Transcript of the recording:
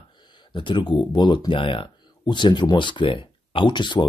na trgu Bolotnjaja u centru Moskve, a učestvovao